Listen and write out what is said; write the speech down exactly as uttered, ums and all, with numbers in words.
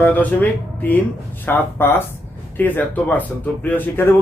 দশমিক তিন সাত পাঁচ, ঠিক আছে, এত পার্সেন্ট। তো প্রিয় শিক্ষার্থী।